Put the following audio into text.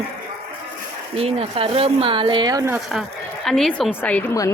นี่นะคะ เริ่มมาแล้วนะคะ อันนี้สงสัยเหมือน